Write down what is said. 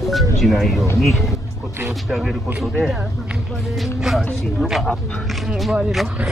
落ちないように固定をしてあげることで安心度がアップ。